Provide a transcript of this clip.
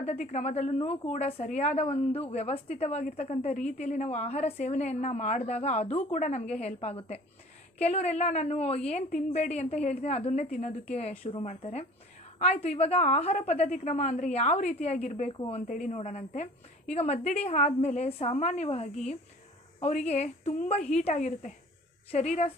ಪದ್ಧತಿ ಕ್ರಮದಲ್ಲೂ ಕೂಡ ಸರಿಯಾದ ಒಂದು ವ್ಯವಸ್ಥಿತವಾಗಿರ್ತಕ್ಕಂಥ ರೀತಿಯಲ್ಲಿ ನಾವು ಆಹಾರ ಸೇವನೆಯನ್ನು ಮಾಡಿದಾಗ ಅದು ಕೂಡ ನಮಗೆ ಹೆಲ್ಪ್ ಆಗುತ್ತೆ. ಕೆಲವರೆಲ್ಲ ನಾನು ಏನು ತಿನ್ನಬೇಡಿ ಅಂತ ಹೇಳ್ತೀನಿ, ಅದನ್ನೇ ತಿನ್ನೋದಕ್ಕೆ ಶುರು ಮಾಡ್ತಾರೆ. ಆಯಿತು, ಇವಾಗ ಆಹಾರ ಪದ್ಧತಿ ಕ್ರಮ ಅಂದರೆ ಯಾವ ರೀತಿಯಾಗಿರಬೇಕು ಅಂತೇಳಿ ನೋಡೋಣಂತೆ. ಈಗ ಮದ್ದಿಡಿ ಆದಮೇಲೆ ಸಾಮಾನ್ಯವಾಗಿ ಅವರಿಗೆ ತುಂಬ ಹೀಟಾಗಿರುತ್ತೆ ಶರೀರ.